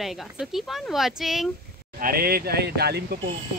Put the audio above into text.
रहेगा। So keep on watching. अरे डालिम को।